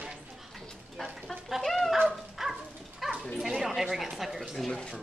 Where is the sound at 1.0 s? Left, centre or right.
Centre.